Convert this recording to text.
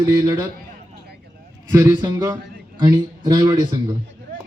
लढत चरे संघ आणि रायवाडे संघ.